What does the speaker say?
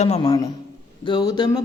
ഗൗതമമാണ്. Gautama.